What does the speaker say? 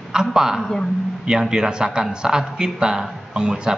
Apa yang dirasakan saat kita mengucapkan?